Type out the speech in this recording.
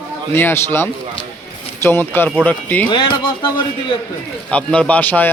নিয়ে আসলাম চমৎকার প্রোডাক্টটি আপনার বাসায়।